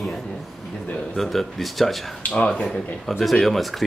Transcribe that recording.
Yeah. Just the discharge. Oh, okay. Oh, that's why you must clean.